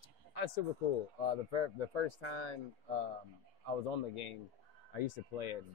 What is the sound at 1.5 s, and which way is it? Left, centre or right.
Speech, left.